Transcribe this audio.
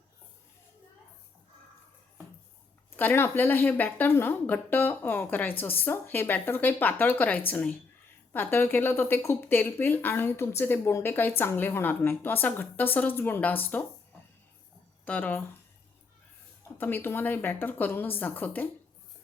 कारण आपल्याला हे बॅटर ना घट्ट करायचं असतं. हे बॅटर काही पातळ करायचं नाही. पातळ केलं तर ते खूप तेल पिल आणि तुमचे ते बोंडे काही चांगले होणार नाही. तो असा घट्टसरच बोंडा असतो. तर आता मी तुम्हाला हे बॅटर करूनच दाखवते.